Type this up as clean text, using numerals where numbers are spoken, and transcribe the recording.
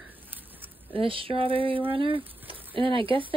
This strawberry runner. And then I guess